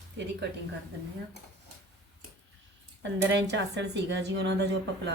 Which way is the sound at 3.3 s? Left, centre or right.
Right.